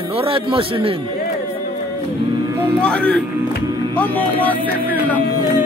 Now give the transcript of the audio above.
All right, Mashinini. Mongwadi o mongwe wa sefela.